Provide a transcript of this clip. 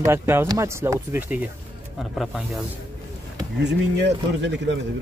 Aytib qo'yamiz, Matizlar 35 dagi. Mana propan gazi. 100 mingga 450 kilometr.